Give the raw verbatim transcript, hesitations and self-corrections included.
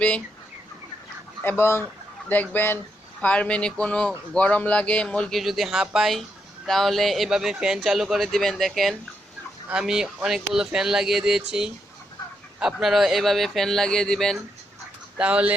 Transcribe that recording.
এবং দেখবেন ফার্মে কোনো গরম লাগে, মুরগি যদি হাঁপায় তাহলে এভাবে ফ্যান চালু করে দিবেন। দেখেন আমি অনেকগুলো ফ্যান লাগিয়ে দিয়েছি, আপনারাও এভাবে ফ্যান লাগিয়ে দিবেন তাহলে।